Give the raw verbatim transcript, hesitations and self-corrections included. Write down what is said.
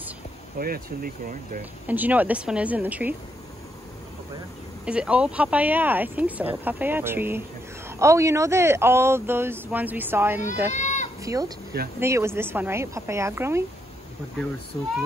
Oh yeah, chili growing there. And do you know what this one is in the tree? Papaya? Is it, oh, papaya. I think so. Yeah, papaya, papaya tree. Oh, you know that all those ones we saw in the field? Yeah. I think it was this one, right? Papaya growing? But they were so close.